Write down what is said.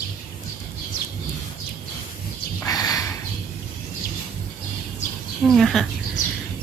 นี่ค่ะ